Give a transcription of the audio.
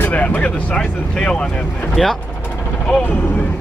Look at that. Look at the size of the tail on that thing. Yeah. Holy.